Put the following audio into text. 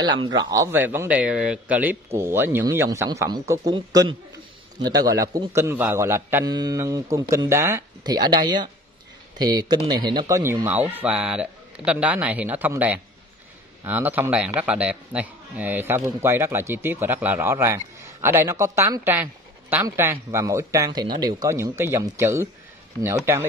Làm rõ về vấn đề clip của những dòng sản phẩm có cuốn kinh, người ta gọi là cuốn kinh và gọi là tranh cuốn kinh đá. Thì ở đây á, thì kinh này thì nó có nhiều mẫu và cái tranh đá này thì nó thông đèn, nó thông đèn rất là đẹp. Đây, Kha Vương quay rất là chi tiết và rất là rõ ràng. Ở đây nó có 8 trang, 8 trang và mỗi trang thì nó đều có những cái dòng chữ, mỗi trang.